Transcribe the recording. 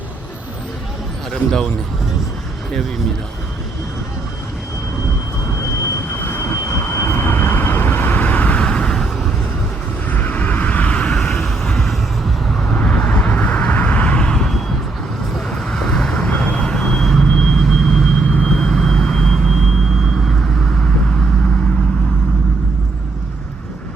아름다운 해협입니다.